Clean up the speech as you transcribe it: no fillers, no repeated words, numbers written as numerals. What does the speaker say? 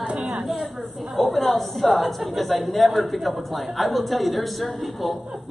Open house sucks because I never pick up a client. I will tell you, there are certain people.